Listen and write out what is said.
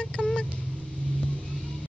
Come.